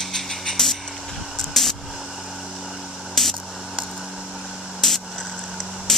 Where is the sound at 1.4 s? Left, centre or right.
Centre.